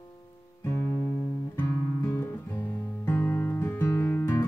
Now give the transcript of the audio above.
(no speech)